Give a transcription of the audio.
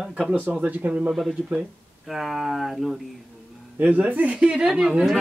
A couple of songs that you can remember that you play? Not even, man. Is it? You don't even.